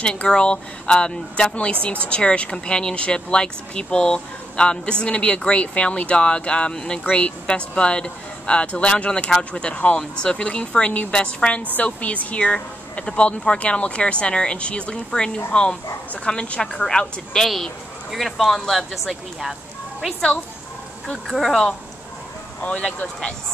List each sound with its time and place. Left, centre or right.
0.0 s speech: centre
17.3 s speech: centre
21.3 s speech: centre
22.6 s speech: left